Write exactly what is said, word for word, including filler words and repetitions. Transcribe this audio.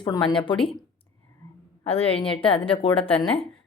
Spoon മഞ്ഞൾപ്പൊടി. അത് കഴിഞ്ഞിട്ട് അതിന്റെ കൂടെ തന്നെ.